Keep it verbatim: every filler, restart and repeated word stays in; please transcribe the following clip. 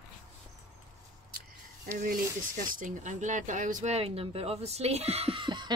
They're really disgusting. I'm glad that I was wearing them, but obviously.